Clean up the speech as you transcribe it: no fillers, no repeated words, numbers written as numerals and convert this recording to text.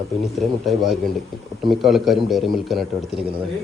പിന്നെ ഇത്രയും മിഠായി ബാക്കിയുണ്ട്. ഒട്ടുമിക്ക ആൾക്കാരും ഡയറി മിൽക്കാനായിട്ട് എടുത്തിരിക്കുന്നത്.